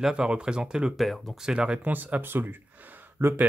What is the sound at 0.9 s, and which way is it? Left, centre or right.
Speech, centre.